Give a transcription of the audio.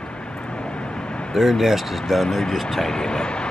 Their nest is done. They're just tidying up.